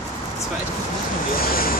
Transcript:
Das war echt nicht nett von dir.